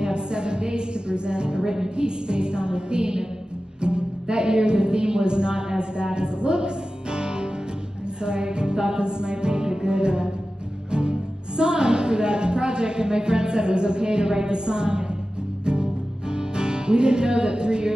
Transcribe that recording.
Have 7 days to present a written piece based on the theme. And that year the theme was not as bad as it looks. And so I thought this might make a good song for that project, and my friend said it was okay to write the song. And we didn't know that 3 years